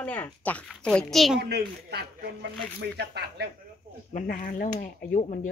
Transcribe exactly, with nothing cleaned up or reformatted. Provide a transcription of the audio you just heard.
เนี่ย จ้ะสวยจริง หนึ่งตัดจนมันไม่มีจะตัดแล้ว มันนานแล้วไง อายุมันเยอะ